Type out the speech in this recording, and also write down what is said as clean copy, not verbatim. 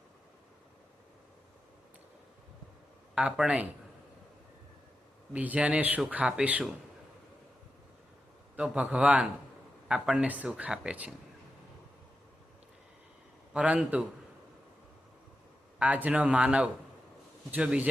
આપણે બીજાને સુખ આપીશું તો ભગવાન આપણને સુખ આપે છે, પરંતુ આજનો માનવ જો બીજા